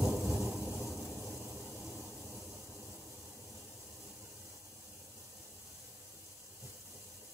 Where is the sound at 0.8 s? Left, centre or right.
Centre.